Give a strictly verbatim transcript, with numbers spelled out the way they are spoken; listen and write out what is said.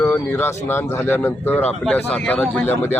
नीरा स्नान झाल्यानंतर आपल्या सातारा जिल्ह्यामध्ये.